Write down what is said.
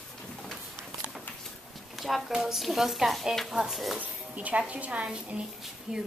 Good job, girls. You both got A pluses. You tracked your time and you